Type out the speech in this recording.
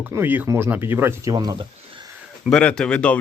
Ну, їх можна підібрати, які вам треба. Берете, видавлюєте.